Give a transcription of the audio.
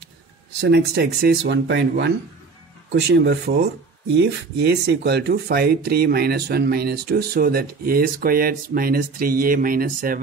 So next exercise 1.1, question number 4. If a is equal to 5, 3, minus 1, minus 2, so that a squared minus 3a minus 7.